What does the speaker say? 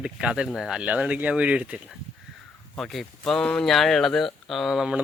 എടുക്കാതിരുന്നത്, അല്ലാന്നുണ്ടെങ്കിൽ ഞാൻ വീഡിയോ എടുത്തിരുന്നത്. ഓക്കെ, ഇപ്പം ഞാനുള്ളത് നമ്മുടെ